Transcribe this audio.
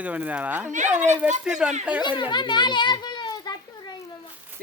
வேண்டியதாடா. வெட்டிட்டு வந்துட்டேன். மேலே ஏற சொல்லு, தட்டி விடுறாங்க மாமா.